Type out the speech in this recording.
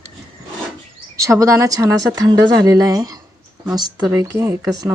साबुदाणा छान असा थंड झालेला आहे मस्तपैकी, एकच.